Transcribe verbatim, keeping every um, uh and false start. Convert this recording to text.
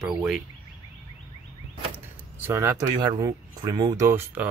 Paperweight. So and after you have remo- removed those uh,